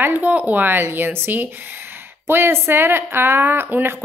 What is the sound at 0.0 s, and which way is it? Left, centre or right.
Speech, right.